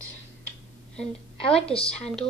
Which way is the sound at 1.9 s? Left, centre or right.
Centre.